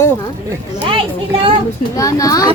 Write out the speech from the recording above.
Guys, hello! Wala na.